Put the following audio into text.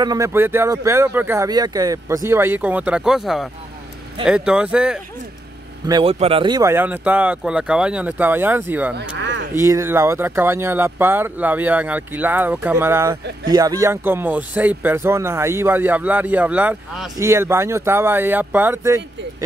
No me podía tirar los pedos porque sabía que pues iba a ir con otra cosa, ¿va? Entonces me voy para arriba, allá donde estaba con la cabaña donde estaba Yancy, ¿va? Y la otra cabaña de la par la habían alquilado, camaradas, y habían como 6 personas ahí, va de hablar y hablar, y el baño estaba ahí aparte.